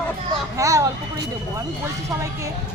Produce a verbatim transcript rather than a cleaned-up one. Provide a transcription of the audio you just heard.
হ্যাঁ, অল্প করেই দেবো। আমি বলছি সবাইকে।